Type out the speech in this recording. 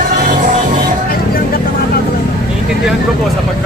Naiintindihan ko po sapagkat